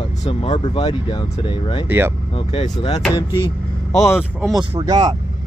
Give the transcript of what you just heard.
Some arborvitae down today, right? Yep. Okay, so that's empty. Oh, I almost forgot.